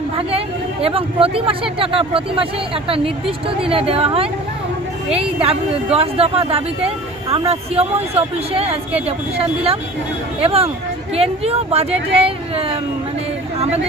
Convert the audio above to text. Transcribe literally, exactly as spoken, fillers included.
ভাগে এবং প্রতি মাসের টাকা প্রতি মাসে একটা নির্দিষ্ট দিনে দেওয়া হয়। এই দাবি, দশ দফা দাবিতে আমরা সিএমওইচ অফিসে আজকে ডেপুটেশন দিলাম এবং কেন্দ্রীয় বাজেটের উম, মানে আমাদের।